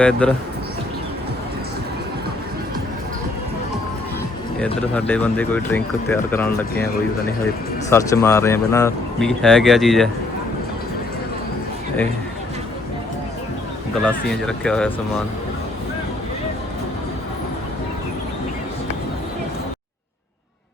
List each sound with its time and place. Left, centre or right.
0.0 s speech: centre
4.6 s speech: centre
7.9 s speech: centre
14.0 s speech: centre